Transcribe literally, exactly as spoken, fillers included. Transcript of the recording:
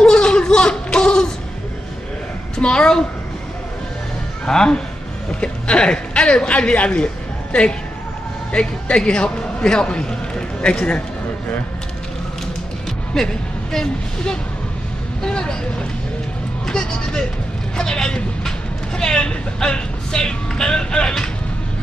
Tomorrow? Huh? Okay. All right. I I leave. I leave. Thank you. Thank you. Thank you. Help. You help me. Thank you. Okay. Maybe.